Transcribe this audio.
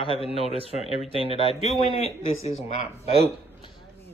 I haven't noticed from everything that I do in it, this is my boat.